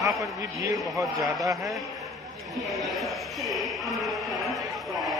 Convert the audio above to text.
यहाँ पर भी भीड़ बहुत ज़्यादा है।